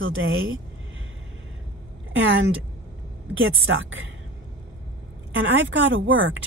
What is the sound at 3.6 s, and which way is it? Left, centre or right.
Speech, right.